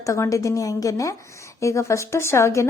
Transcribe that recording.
ತಗೊಂಡಿದ್ದೀನಿ ಹಂಗೇನೆ. ಈಗ ಫಸ್ಟು ಶಾವಿಗೆನ.